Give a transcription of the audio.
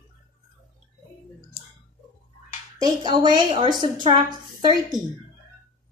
Take away or subtract 30.